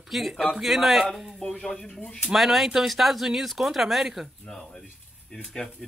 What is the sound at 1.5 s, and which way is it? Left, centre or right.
Speech, centre.